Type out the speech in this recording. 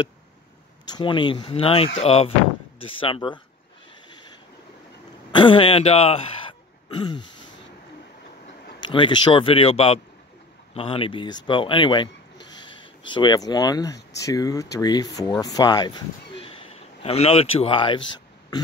The 29th of December. And I'll make a short video about my honeybees. But anyway, so we have 1, 2, 3, 4, 5. I have another two hives.